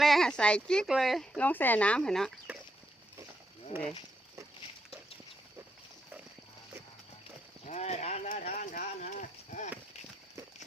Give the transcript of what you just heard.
แรงอะใส่จิ๊กเลย ลงแช่น้ำหั่นเนาะ นี่ ทานนะ ทาน ทานนะ